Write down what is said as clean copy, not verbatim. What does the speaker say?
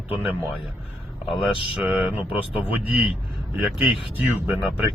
То немає. Але ж ну, просто водій, який хотів би, наприклад,